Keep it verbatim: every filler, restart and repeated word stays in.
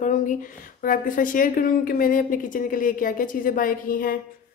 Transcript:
करूँगी और आपके साथ शेयर करूँगी कि मैंने अपने किचन के लिए क्या क्या चीज़ें बाय की हैं।